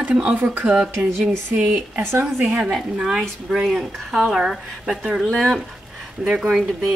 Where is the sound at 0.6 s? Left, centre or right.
Centre.